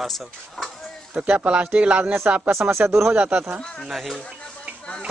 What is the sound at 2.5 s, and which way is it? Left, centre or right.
Speech, right.